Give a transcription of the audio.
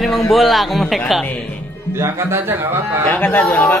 Emang bola mereka. Diangkat aja nggak apa-apa. Diangkat aja nggak apa-apa.